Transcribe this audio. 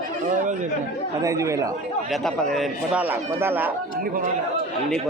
15,000 చెప్పిన. 15,000 జత. 15,000. కుదాలా కుదాలా? అన్ని కుదాలా. అన్ని.